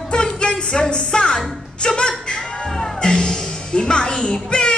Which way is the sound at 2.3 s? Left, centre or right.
Centre.